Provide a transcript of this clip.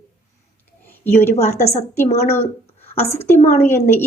ഈ ഒരു വാർത്ത സത്യമാണോ അസത്യമാണോ എന്ന്.